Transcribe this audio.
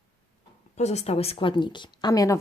Pozostałe składniki, a mianowicie.